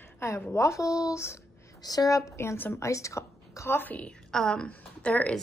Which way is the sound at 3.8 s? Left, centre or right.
Left.